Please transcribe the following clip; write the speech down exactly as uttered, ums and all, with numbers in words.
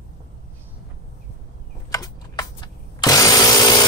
(no speech)